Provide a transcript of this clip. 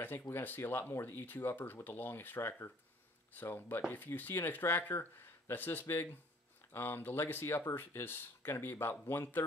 I think we're going to see a lot more of the E2 uppers with the long extractor. So, but if you see an extractor that's this big, the Legacy uppers is going to be about 1/3.